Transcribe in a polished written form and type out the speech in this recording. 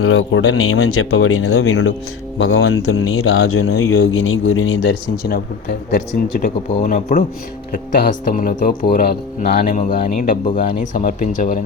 కూడా నేమని చెప్పబడినదో వినుడు. భగవంతుణ్ణి, రాజును, యోగిని, గురుని దర్శించుటకు పోవునప్పుడు రిక్తహస్తములతో పోరాదు. నాణెము గాని డబ్బు గాని సమర్పించవలెను.